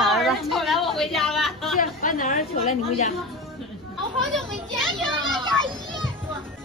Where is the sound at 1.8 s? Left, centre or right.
Left.